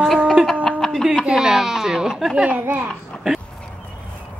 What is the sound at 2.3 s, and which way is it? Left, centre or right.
Speech, centre.